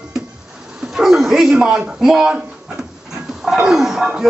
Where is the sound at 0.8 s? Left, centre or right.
Centre.